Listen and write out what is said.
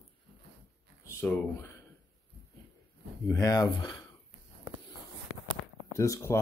So you have this clock.